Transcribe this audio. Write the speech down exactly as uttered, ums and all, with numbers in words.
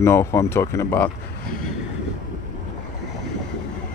Know who I'm talking about.